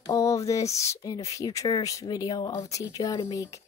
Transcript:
All of this in a future video. I'll teach you how to make.